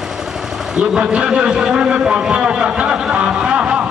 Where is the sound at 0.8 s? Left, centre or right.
Centre.